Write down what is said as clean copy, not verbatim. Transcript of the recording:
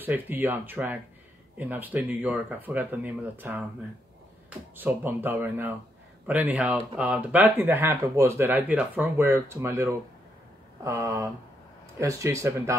Safety track in upstate New York. I forgot the name of the town, man. So bummed out right now. But anyhow, the bad thing that happened was that I did a firmware to my little SJ7000.